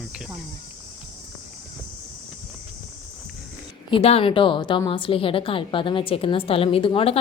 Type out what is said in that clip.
ഇതാണ് കേട്ടോ തോമാശ്ലീഹയുടെ കാൽപാദം വെച്ചേക്കുന്ന സ്ഥലം. ഇതും കൂടെ.